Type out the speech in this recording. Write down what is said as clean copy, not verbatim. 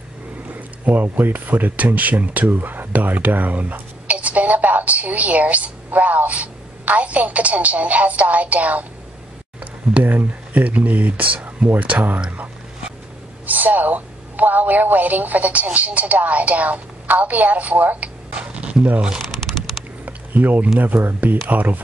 Or wait for the tension to die down. It's been about 2 years, Ralph. I think the tension has died down. Then it needs more time. So, while we're waiting for the tension to die down, I'll be out of work? No. You'll never be out of